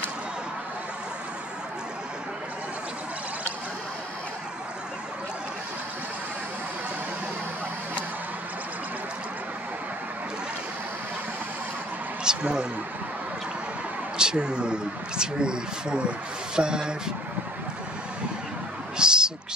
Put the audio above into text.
It's 1, 2, 3, 4, 5, 6.